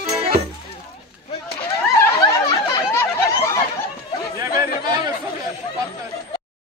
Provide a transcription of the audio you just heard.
Nie wyrywamy sobie!